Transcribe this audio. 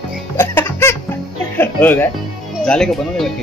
हो काय झाले का, बनवले का?